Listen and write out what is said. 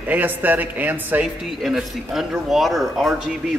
Aesthetic and safety, and it's the underwater RGB